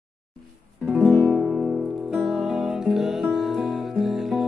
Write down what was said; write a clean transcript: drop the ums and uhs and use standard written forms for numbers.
Al caer de la.